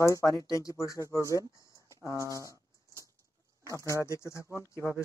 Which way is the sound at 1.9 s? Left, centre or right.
Left.